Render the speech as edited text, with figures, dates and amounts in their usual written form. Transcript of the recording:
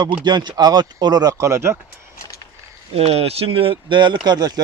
Bu genç ağaç olarak kalacak. Şimdi değerli kardeşler.